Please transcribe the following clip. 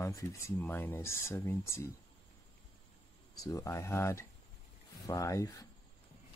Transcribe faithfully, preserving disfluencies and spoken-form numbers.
one fifty minus seventy. So I had five.